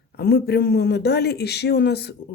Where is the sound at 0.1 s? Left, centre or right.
Left.